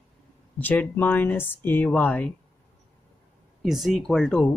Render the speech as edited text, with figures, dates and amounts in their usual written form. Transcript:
Z minus AY is equal to.